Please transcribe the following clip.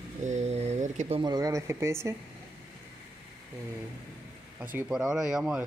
Ver qué podemos lograr de GPS. Así que por ahora, digamos, el